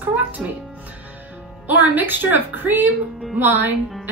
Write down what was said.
Correct me. Or a mixture of cream, wine,